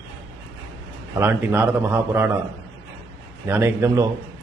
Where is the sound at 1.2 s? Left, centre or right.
Centre.